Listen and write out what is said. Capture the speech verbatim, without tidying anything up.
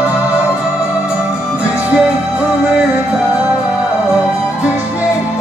Gdyś jej umyta, gdyś jej.